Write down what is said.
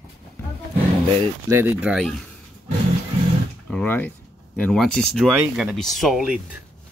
And let it dry. All right. Then once it's dry, it's gonna be solid.